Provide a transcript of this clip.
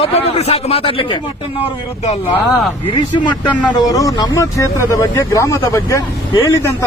ಒಬ್ಬೊಬ್ಬರು ಸಾಕು ಮಾತಾಡ್ಲಿಕ್ಕೆ. ಮಟ್ಟಣ್ಣವರ ವಿರುದ್ಧ ಅಲ್ಲ, ಗಿರೀಶ್ ಮಟ್ಟಣ್ಣನವರು ನಮ್ಮ ಕ್ಷೇತ್ರದ ಬಗ್ಗೆ, ಗ್ರಾಮದ ಬಗ್ಗೆ ಹೇಳಿದಂತ.